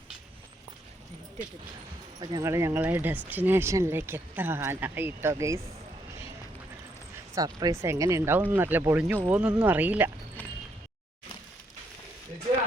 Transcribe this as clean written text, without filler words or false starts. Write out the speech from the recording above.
അപ്പോൾ ഞങ്ങൾ ഞങ്ങളെ ഡെസ്റ്റിനേഷനിലേക്ക് എത്താനായിട്ടോ ഗൈസ്. സർപ്രൈസ് എങ്ങനെ ഉണ്ടാവും എന്നറിയില്ല, പൊളിഞ്ഞു പോകുന്നൊന്നും അറിയില്ല.